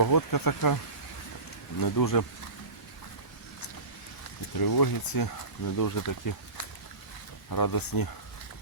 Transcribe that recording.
Погодка така, не дуже і тривоги ці, не дуже такі радісні.